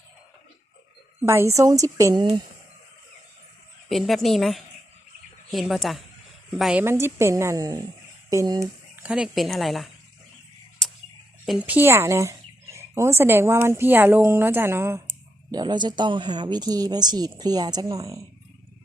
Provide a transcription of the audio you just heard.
ใบทรงที่เป็นแบบนี้ไหม เห็นบ่จ้ะ ใบมันที่เป็นนั่นเป็นเขาเรียกเป็นอะไรล่ะ เป็นเพี้ยเนี่ย โอ้แสดงว่ามันเพลี้ยลงเนาะจ้ะเนาะเดี๋ยวเราจะต้องหาวิธีมาฉีดเพลี้ยจักหน่อย